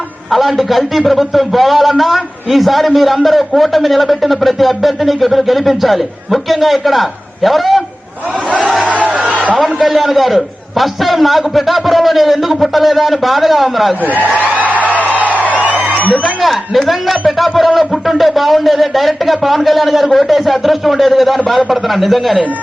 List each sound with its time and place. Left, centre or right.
0.3 s a man's voice: centre
8.9 s a sound: right
9.6 s a man's voice: centre
14.0 s a man's voice: right
14.4 s a sound: right
15.0 s music: right
16.4 s a man's voice: centre